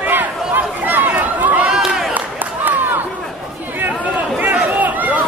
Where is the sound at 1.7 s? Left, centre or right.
Centre.